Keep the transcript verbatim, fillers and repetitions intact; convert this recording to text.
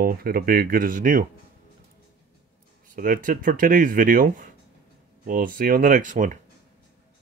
It'll be as good as new. So that's it for today's video. We'll see you on the next one.